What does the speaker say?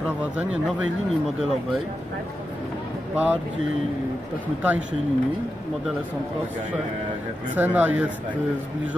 Wprowadzenie nowej linii modelowej, bardziej, powiedzmy, tańszej linii. Modele są prostsze, cena jest zbliżona.